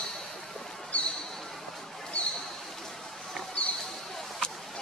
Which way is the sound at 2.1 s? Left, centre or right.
Left.